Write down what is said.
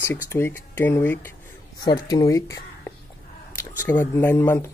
6 week, 10 week, 14 week, उसके बाद 9 month.